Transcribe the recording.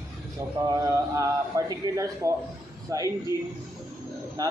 So for particulars po sa engine.